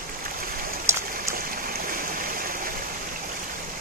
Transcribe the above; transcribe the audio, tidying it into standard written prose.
(no speech)